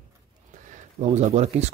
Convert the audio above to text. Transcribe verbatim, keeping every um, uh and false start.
Vamos agora quem